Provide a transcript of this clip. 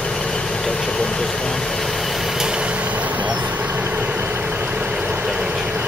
The Deutsche Bundesbahn. I'm off in the right direction.